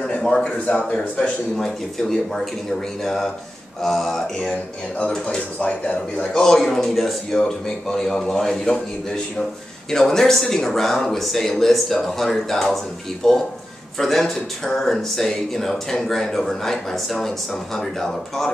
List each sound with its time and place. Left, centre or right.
0.4 s speech: left
1.2 s speech: centre
5.6 s speech: left
6.3 s speech: centre